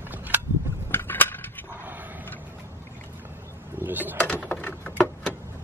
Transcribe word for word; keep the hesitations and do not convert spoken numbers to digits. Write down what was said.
Just.